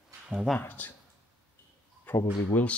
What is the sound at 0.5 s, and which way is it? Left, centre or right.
Speech, left.